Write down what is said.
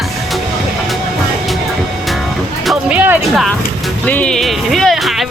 ชมพี่เอ๋ยดีกว่า นี่พี่เอ๋ยหาย